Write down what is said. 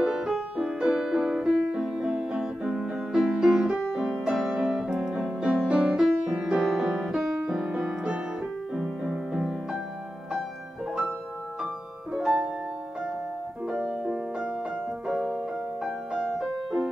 (no speech)